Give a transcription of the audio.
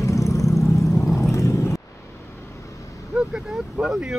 Look at that volume.